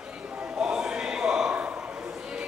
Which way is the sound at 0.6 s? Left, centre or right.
Centre.